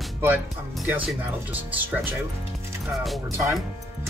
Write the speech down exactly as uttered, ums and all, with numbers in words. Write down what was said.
but I'm guessing that'll just stretch out uh, over time.